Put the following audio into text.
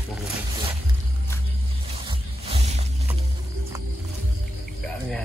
Gỡ ra.